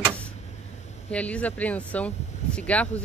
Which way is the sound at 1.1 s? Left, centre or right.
Centre.